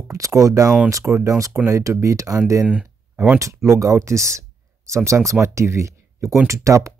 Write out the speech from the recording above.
Scroll down, scroll down, scroll a little bit, and then I want to log out this Samsung Smart TV. You're going to tap